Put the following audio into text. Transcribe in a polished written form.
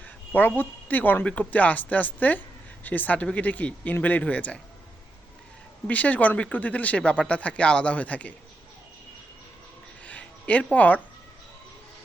পরবর্তী গণবিজ্ঞপ্তি আসতে আসতে সেই সার্টিফিকেটে কি ইনভ্যালিড হয়ে যায়। বিশেষ গণবিজ্ঞপ্তি দিলে সেই ব্যাপারটা থাকে আলাদা হয়ে থাকে। এরপর।